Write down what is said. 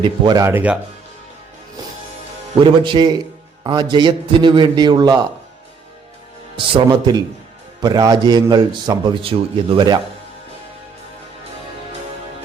പോരാടുക. ഒരുപക്ഷെ ആ ജയത്തിനു വേണ്ടിയുള്ള ശ്രമത്തിൽ പരാജയങ്ങൾ സംഭവിച്ചു എന്ന് വരാം.